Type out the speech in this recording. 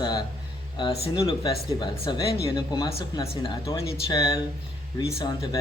Sinulog Festival. Sa venue, nung pumasok na sina Attorney Chel, Risa.